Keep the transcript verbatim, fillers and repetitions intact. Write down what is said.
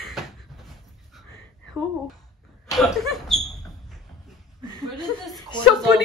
Oh. Where did this cortisol